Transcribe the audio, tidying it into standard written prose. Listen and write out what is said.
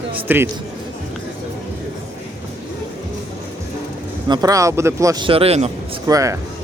Street. Направо буде площа ринок, Square.